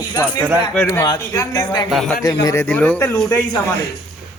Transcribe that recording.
তাহাকে মেরে দিল। লুটেই আমারে।